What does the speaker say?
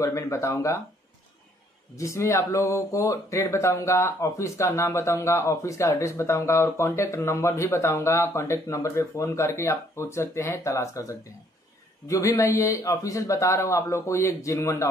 Requirement बताऊंगा, जिसमें आप लोगों को ट्रेड बताऊंगा, ऑफिस का नाम बताऊंगा, ऑफिस का एड्रेस बताऊंगा और कॉन्टैक्ट नंबर भी बताऊंगा। कॉन्टैक्ट नंबर पे फ़ोन करके आप पूछ सकते हैं, तलाश कर सकते हैं। जो भी मैं ये ऑफिस बता रहा हूँ आप लोगों को, ये एक जेन्युइन।